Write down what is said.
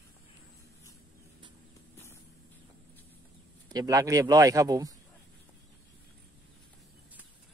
เก็บหลักเรียบร้อยครับผม